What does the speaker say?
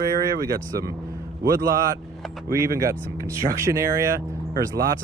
Area, we got some woodlot, we even got some construction area. There's lots